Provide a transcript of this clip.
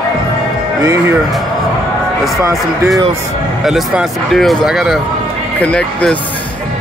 We in here. Let's find some deals. Let's find some deals. I gotta connect this.